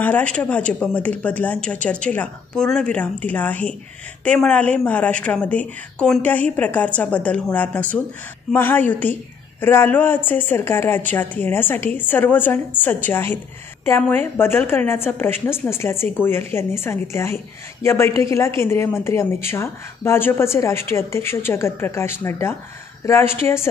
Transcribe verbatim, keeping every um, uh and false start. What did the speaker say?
महाराष्ट्र भाजपमधील बदलांच्या चर्चेला पूर्णविराम दिला आहे. ते म्हणाले, महाराष्ट्रामध्ये कोणत्याही प्रकारचा बदल होणार नसून महायुती रालोआचे सरकार राज्यात येण्यासाठी सर्वजण सज्ज आहेत. त्यामुळे बदल करण्याचा प्रश्नच नसल्याचे गोयल यांनी सांगितले आहे. या बैठकीला केंद्रीय मंत्री अमित शहा, भाजपचे राष्ट्रीय अध्यक्ष जगत प्रकाश नड्डा, राष्ट्रीय.